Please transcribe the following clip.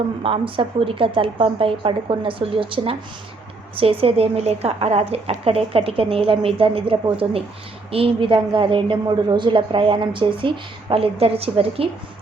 మాంసపూరిక తల్పంపై పడుకున్న సులోచన చేసేదేమీ లేక ఆ రాత్రి అక్కడే కటిక నేల మీద నిద్రపోతుంది. ఈ విధంగా 2-3 రోజుల ప్రయాణం చేసి వాళ్ళిద్దరు చివరికి.